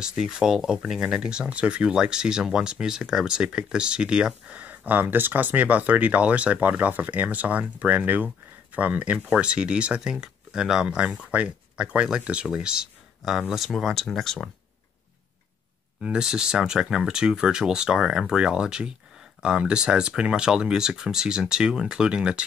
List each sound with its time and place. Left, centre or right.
0.0 s speech: centre
16.0 s speech: centre